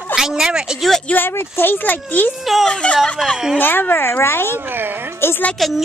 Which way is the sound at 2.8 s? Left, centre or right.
Left.